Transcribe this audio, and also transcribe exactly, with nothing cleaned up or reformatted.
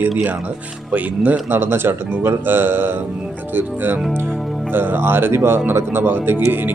തീയതിയാണ്. അപ്പോൾ ഇന്ന് നടന്ന ചടങ്ങുകൾ ആരതി നടക്കുന്ന ഭാഗത്തേക്ക് എനിക്ക്.